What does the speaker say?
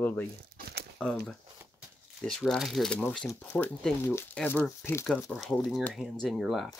Of this right here, the most important thing you ever pick up or hold in your hands in your life.